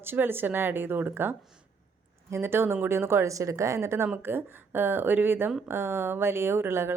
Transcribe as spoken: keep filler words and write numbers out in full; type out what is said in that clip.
വെളിച്ചെണ്ണ ആഡ് ചെയ്ത് കൊടുക്കുക. എന്നിട്ട് ഒന്നും കൂടി ഒന്ന് കുഴച്ചെടുക്കുക. എന്നിട്ട് നമുക്ക് ഒരുവിധം വലിയ ഉരുളകൾ.